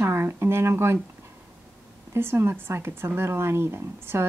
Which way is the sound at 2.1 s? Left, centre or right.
Right.